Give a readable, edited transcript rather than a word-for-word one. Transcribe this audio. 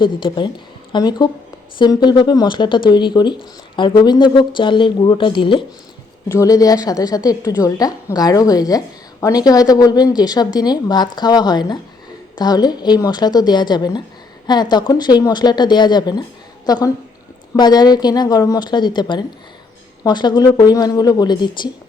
দিতে পারেন। আমি খুব সিম্পলভাবে মশলাটা তৈরি করি। আর গোবিন্দভোগ চালের গুঁড়োটা দিলে ঝোলে দেওয়ার সাথে সাথে একটু ঝোলটা গাঢ় হয়ে যায়। অনেকে হয়তো বলবেন যেসব দিনে ভাত খাওয়া হয় না তাহলে এই মশলা তো দেয়া যাবে না। হ্যাঁ, তখন সেই মশলাটা দেয়া যাবে না, তখন বাজারে কেনা গরম মশলা দিতে পারেন। মশলাগুলোর পরিমাণগুলো বলে দিচ্ছি।